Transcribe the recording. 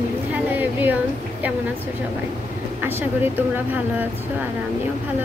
Hello everyone, কেমন আছো সবাই? আশা করি তোমরা ভালো আছো আর আমিও ভালো।